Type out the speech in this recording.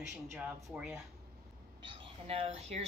Finishing job for you. And now here's